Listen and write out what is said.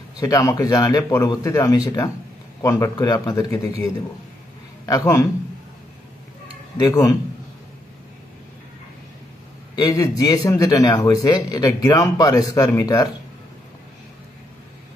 সেটা আমাকে জানালে পরবর্তীতে আমি সেটা কনভার্ট করে আপনাদেরকে দেখিয়ে দেব। এখন দেখুন, এই যে জিএসএম যেটা নেওয়া হয়েছে এটা গ্রাম per square metre.